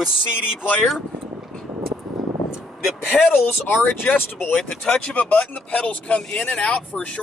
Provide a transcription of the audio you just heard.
With CD player. The pedals are adjustable. At the touch of a button, the pedals come in and out for a short.